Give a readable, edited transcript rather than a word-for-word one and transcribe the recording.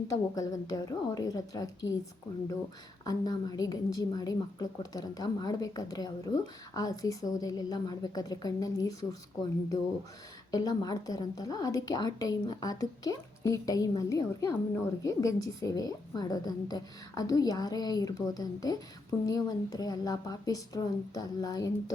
ಅಂತ ಹೋಗಲ್ವಂತೆ ಅವರು. ಅವ್ರು ಇವ್ರ ಹತ್ರ ಅಕ್ಕಿ ಇಸ್ಕೊಂಡು ಅನ್ನ ಮಾಡಿ ಗಂಜಿ ಮಾಡಿ ಮಕ್ಳಿಗೆ ಕೊಡ್ತಾರಂತೆ. ಮಾಡಬೇಕಾದ್ರೆ ಅವರು ಆ ಹಸಿ ಸೌದೆಲೆಲ್ಲ ಮಾಡಬೇಕಾದ್ರೆ ಕಣ್ಣಲ್ಲಿ ನೀರು ಸುರಿಸ್ಕೊಂಡು ಎಲ್ಲ ಮಾಡ್ತಾರಂತಲ್ಲ, ಅದಕ್ಕೆ ಆ ಟೈಮ್, ಅದಕ್ಕೆ ಈ ಟೈಮಲ್ಲಿ ಅವ್ರಿಗೆ ಅಮ್ಮನವ್ರಿಗೆ ಗಂಜಿ ಸೇವೆ ಮಾಡೋದಂತೆ. ಅದು ಯಾರೇ ಇರ್ಬೋದಂತೆ, ಪುಣ್ಯವಂತರೇ ಅಲ್ಲ, ಪಾಪಿಷ್ಠರು ಅಂತಲ್ಲ, ಎಂಥ.